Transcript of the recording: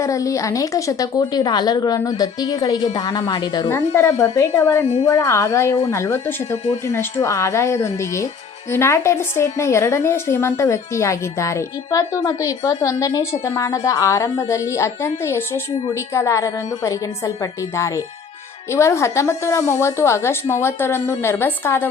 ರಲ್ಲಿ ಅನೇಕ ಶತಕೋಟಿ ಡಾಲರ್ಗಳನ್ನು ದತ್ತಿಗೆಗಳಿಗೆ ದಾನ ಮಾಡಿದರು. ನಂತರ ಬಫೆಟ್ ಅವರ ನಿವ್ವಳ ಆದಾಯವು 40 ಶತಕೋಟಿನಷ್ಟು ಆದಾಯದೊಂದಿಗೆ ಯುನೈಟೆಡ್ ಸ್ಟೇಟ್ಸ್ನ ಎರಡನೇ ಶ್ರೀಮಂತ ವ್ಯಕ್ತಿಯಾಗಿದ್ದಾರೆ. 20 ಮತ್ತು 21ನೇ ಶತಮಾನದ ಆರಂಭದಲ್ಲಿ ಅತ್ಯಂತ ಯಶಸ್ವಿ ಹೂಡಿಕೆದಾರರೆಂದು ಪರಿಗಣಿಸಲ್ಪಟ್ಟಿದ್ದಾರೆ. ಇವರು 1930 ಆಗಸ್ಟ್ 30ರಂದು ನೆಬ್ರಾಸ್ಕಾದ.